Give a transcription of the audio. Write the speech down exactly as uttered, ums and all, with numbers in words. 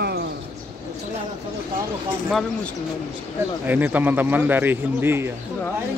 Nah, ini teman-teman dari Hindi ya.